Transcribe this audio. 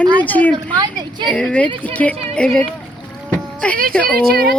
Anneciğim. Haydi bakalım, haydi. İki, çevir, Evet, iki, çevir, evet. Çevir, çevir, çevir.